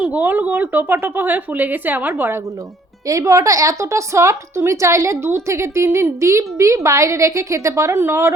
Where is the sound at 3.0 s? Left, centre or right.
Right.